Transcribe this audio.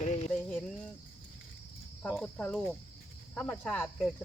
ได้เห็น พระพุทธรูป ธรรมชาติเกิดขึ้น